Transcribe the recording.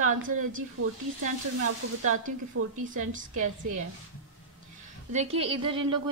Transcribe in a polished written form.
Answer है जी 40 cents और मैं आपको बताती हूँ कि 40 सेंट्स कैसे है। देखिए, इधर इन लोगों।